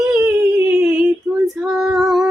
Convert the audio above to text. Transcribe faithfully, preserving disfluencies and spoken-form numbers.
तुझा.